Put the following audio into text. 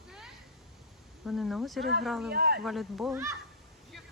Вони на озері грали в волейбол.